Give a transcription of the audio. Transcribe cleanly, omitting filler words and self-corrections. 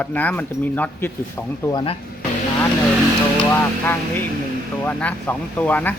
นะมันจะมีน็อตยึดอยู่สองตัวนะนะหนึ่งตัวข้างนี้อีกหนึ่งตัวนะสองตัวนะ